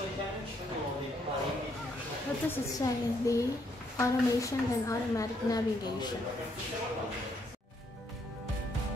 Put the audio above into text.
What does it say? The automation and automatic navigation.